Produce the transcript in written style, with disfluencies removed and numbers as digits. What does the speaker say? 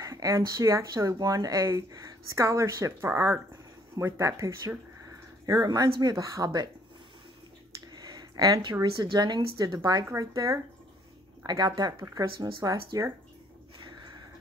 And she actually won a scholarship for art with that picture. It reminds me of The Hobbit. And Teresa Jennings did the bike right there. I got that for Christmas last year.